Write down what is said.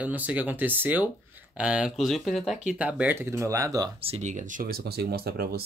Eu não sei o que aconteceu. Inclusive o PC tá aqui, tá aberto aqui do meu lado, ó. Se liga, deixa eu ver se eu consigo mostrar pra vocês.